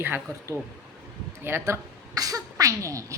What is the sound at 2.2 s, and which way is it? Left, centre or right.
Speech, right.